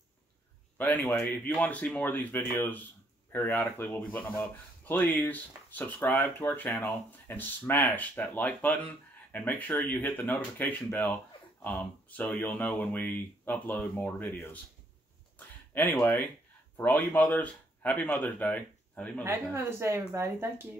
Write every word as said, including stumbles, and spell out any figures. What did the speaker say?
But anyway, if you want to see more of these videos, periodically we'll be putting them up. Please subscribe to our channel and smash that like button, and make sure you hit the notification bell, um, so you'll know when we upload more videos. Anyway, for all you mothers, happy Mother's Day. Happy Mother's Day. Happy Mother's Day, everybody. Thank you.